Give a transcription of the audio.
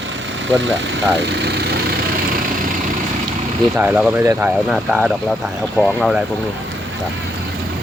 เพิ่นแหละถ่าย ที่ถ่ายเราก็ไม่ได้ถ่ายเอาหน้าตาดอกเราถ่ายเอาของเอาอะไรพวกนี้ครับ